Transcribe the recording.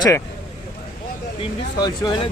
3টি 600 হলে।